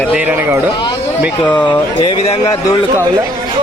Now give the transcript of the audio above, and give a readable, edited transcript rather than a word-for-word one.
పెద్ద గౌడు. మీకు ఏ విధంగా దూళ్ళు కావాలో.